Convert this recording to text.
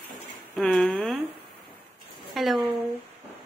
Hello.